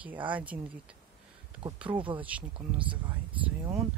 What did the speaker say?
А один вид. Такой проволочник он называется. И он